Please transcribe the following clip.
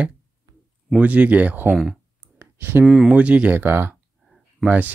무지개홍, 흰 무지개가 맛이.